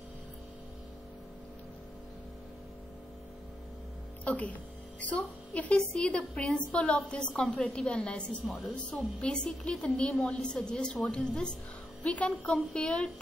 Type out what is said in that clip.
Okay, so if we see the principle of this comparative analysis model, so basically the name only suggests what is this. We can compare